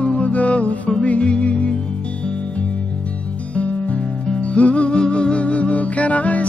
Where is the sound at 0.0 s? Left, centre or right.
Left.